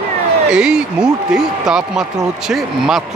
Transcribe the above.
এই মুহূর্তে তাপমাত্রা হচ্ছে মাত্র